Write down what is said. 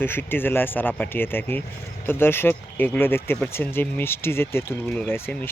64 জেলায় চারা পাঠিয়ে থাকি। তো দর্শক, এগুলো দেখতে পাচ্ছেন যে মিষ্টি যে তেঁতুলগুলো রয়েছে,